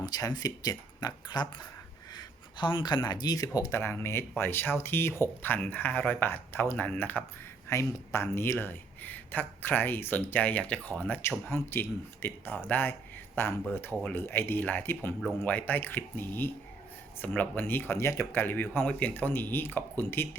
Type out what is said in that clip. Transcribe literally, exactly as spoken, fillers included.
ชั้น สิบเจ็ด นะครับ ห้องขนาด ยี่สิบหก ตารางเมตร ปล่อยเช่าที่ หกพันห้าร้อย บาทเท่านั้นนะครับ ให้หมดตามนี้เลย ถ้าใครสนใจอยากจะขอนัดชมห้องจริง ติดต่อได้ตามเบอร์โทรหรือ ไอ ดี ไลน์ที่ผมลงไว้ใต้คลิปนี้ สำหรับวันนี้ขออนุญาตจบการรีวิวห้องไว้เพียงเท่านี้ ขอบคุณที่